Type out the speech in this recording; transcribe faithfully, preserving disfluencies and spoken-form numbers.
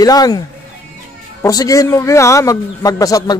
Lang. Porsigihin mo ha, mag, magbasa at mag.